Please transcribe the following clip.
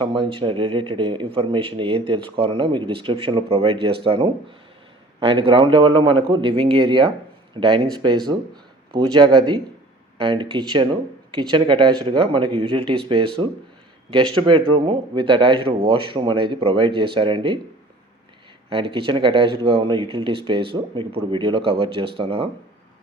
సంబంధించిన related information ఏం తెలుసుకోవాలన్నా మీకు డిస్క్రిప్షన్లో ప్రొవైడ్ చేస్తాను. అండ్ గ్రౌండ్ లెవెల్లో మనకు living area, dining space, పూజా గది అండ్ కిచెను. కిచెన్కి అటాచ్డ్గా మనకి utility space, guest bedroom with attached washroom అనేది ప్రొవైడ్ చేశారండి. అండ్ కిచెన్కి అటాచ్డ్గా ఉన్న యూటిలిటీ స్పేసు మీకు ఇప్పుడు వీడియోలో కవర్ చేస్తాను.